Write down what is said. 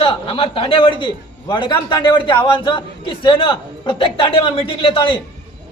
हमार तांडेवडीती, वडगाम तांडेवडीती आव्हान छ की सेन प्रत्येक तांडेमा मीटिंग लेताणी।